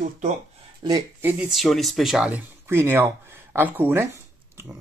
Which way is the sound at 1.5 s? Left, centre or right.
Centre.